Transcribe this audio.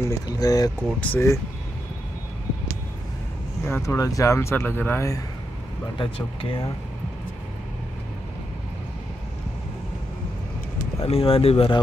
निकल गए हैं कोर्ट से। यहाँ थोड़ा जाम सा लग रहा है बाटा चौक के यहाँ, पानी वानी भरा।